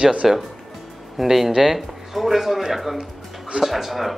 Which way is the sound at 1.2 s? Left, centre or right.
Centre.